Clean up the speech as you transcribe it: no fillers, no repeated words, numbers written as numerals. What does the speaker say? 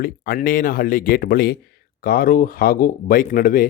ಅಣ್ಣೇನಹಳ್ಳಿ gate ಬಳಿ car ಹಾಗೂ bike ನಡುವೆ.